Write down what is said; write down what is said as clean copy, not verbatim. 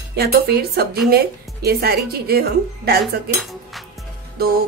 या तो फिर सब्जी में ये सारी चीजें हम डाल सके। तो।